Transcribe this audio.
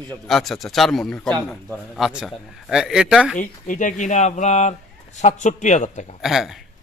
আচ্ছা আচ্ছা, 4 মণ কম না। আচ্ছা, এটা এটা কিনা আপনার 67,000 টাকা। হ্যাঁ।